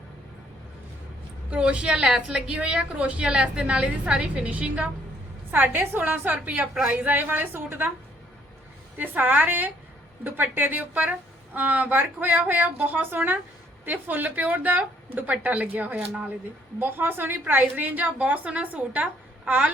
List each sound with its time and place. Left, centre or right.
1.5 s a woman's voice: right
5.5 s a woman's voice: right
9.0 s a woman's voice: right